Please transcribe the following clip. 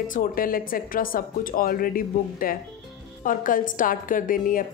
Hotel etcetera सब कुछ already booked है और कल स्टार्ट कर देनी है।